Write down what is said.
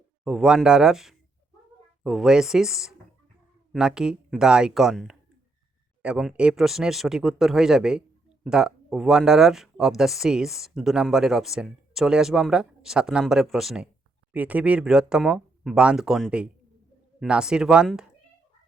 Wanderer, Oasis নাকি the icon? এবং এই প্রশ্নের সঠিক উত্তর হয়ে যাবে the Wanderer of the Seas, 2 নম্বরের অপশন। চলে আসবো আমরা 7 নম্বরের প্রশ্নে। পৃথিবীর বৃহত্তম বাঁধ কোনটি? নাসির বাঁধ।